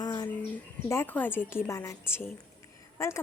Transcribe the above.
দেখো আজকে কি বানাচ্ছি। Welcome.